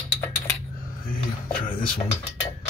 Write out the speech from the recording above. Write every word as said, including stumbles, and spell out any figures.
Hey, try this one.